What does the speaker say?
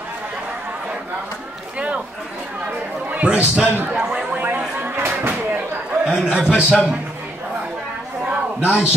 President en FSM nan